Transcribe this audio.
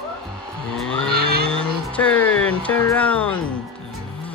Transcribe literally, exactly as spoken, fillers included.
And turn, turn around.